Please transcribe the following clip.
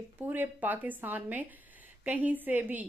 पूरे पाकिस्तान में कहीं से भी।